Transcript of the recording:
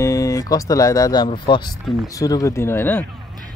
कस्तो लाग्यो आज हाम्रो फर्स्ट दिन, सुरुको दिन होइन?